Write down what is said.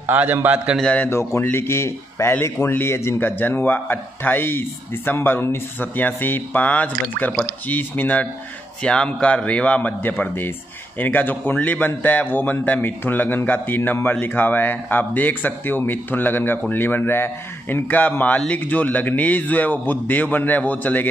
आज हम बात करने जा रहे हैं दो कुंडली की। पहली कुंडली है जिनका जन्म हुआ 28 दिसंबर 1987, 5:25 शाम का, रेवा, मध्य प्रदेश। इनका जो कुंडली बनता है वो बनता है मिथुन लगन का, 3 नंबर लिखा हुआ है, आप देख सकते हो मिथुन लगन का कुंडली बन रहा है। इनका मालिक जो लग्नेश जो है वो बुध देव बन रहे हैं, वो चले गए।